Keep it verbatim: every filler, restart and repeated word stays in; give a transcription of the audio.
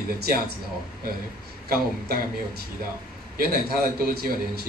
的价值哦，呃，刚刚我们大概没有提到，原来它的都市计划联系。